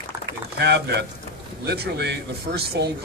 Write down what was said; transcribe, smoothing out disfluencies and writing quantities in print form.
In cabinet, literally the first phone call.